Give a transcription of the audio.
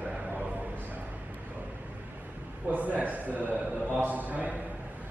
I have autofocus now. So what's next? The box is coming.